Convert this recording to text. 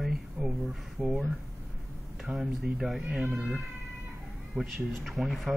over 4 times the diameter, which is 25